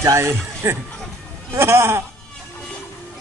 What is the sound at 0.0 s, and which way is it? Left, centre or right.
Speech, right.